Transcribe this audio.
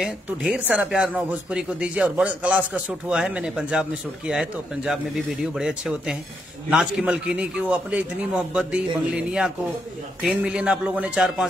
तो ढेर सारा प्यार नौ भोजपुरी को दीजिए। और बड़ा क्लास का शूट हुआ है, मैंने पंजाब में शूट किया है, तो पंजाब में भी वीडियो बड़े अच्छे होते हैं। नाच की मलकिनी की वो अपने इतनी मोहब्बत दी, बंगलिनिया को 10 मिलियन आप लोगों ने 4-5।